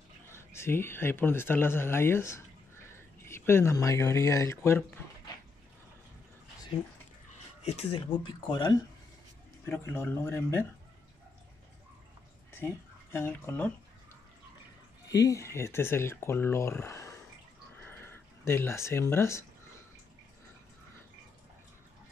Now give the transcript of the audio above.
Sí, ahí por donde están las agallas y pues en la mayoría del cuerpo. ¿Sí? Este es el guppy coral, espero que lo logren ver. ¿Sí? Vean el color. Y este es el color de las hembras.